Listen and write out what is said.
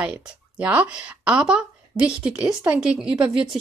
Ja, aber wichtig ist, dein Gegenüber wird sich